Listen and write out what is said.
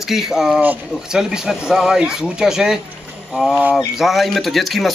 A chceli by sme zahájiť súťaže a zahájime to detským a